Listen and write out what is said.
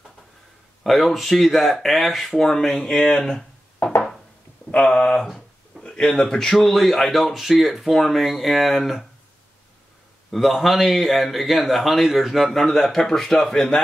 I don't see that ash forming in the patchouli. I don't see it forming in the honey. And again, the honey, there's none of that pepper stuff in that.